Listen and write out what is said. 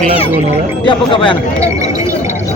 1,02,000. द्या पक्का बाया.